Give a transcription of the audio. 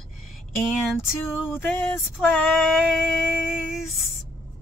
Into this place.